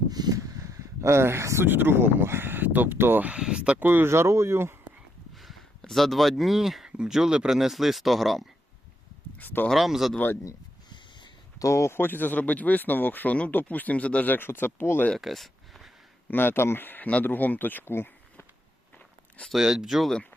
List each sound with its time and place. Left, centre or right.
0.1 s a sound: right
1.6 s speech: right
3.4 s speech: centre
3.8 s speech: right
4.1 s speech: right
5.9 s speech: centre
9.4 s speech: left
9.6 s speech: centre
11.6 s speech: left
14.3 s speech: left
15.2 s a sound: centre
16.3 s speech: left
19.5 s speech: centre